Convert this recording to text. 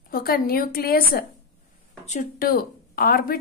ఒక న్యూక్లియస్ చుట్టూ ఆర్బిట్.